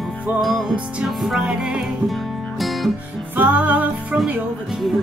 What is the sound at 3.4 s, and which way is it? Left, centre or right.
Music, right.